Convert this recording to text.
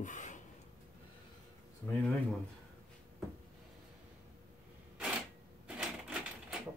It's made in England.